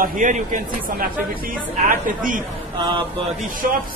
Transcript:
Here you can see some activities at the shops.